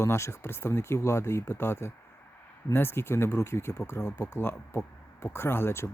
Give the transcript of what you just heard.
Наших представників влади і питати не скільки вони бруківки покрали чи.